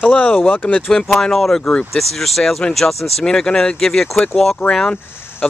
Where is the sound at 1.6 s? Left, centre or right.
Left.